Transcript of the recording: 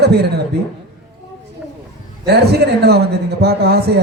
பேர் என்ன தம்பி? தர்சிகன் என்னவா வந்து நீங்க பார்க்க ஆசையா?